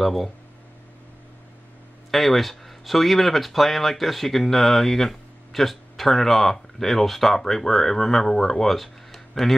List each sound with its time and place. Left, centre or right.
0.0 s speech: centre
2.0 s speech: centre